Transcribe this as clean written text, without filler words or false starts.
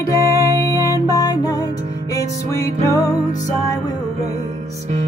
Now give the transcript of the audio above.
Day and by night, its sweet notes I will raise.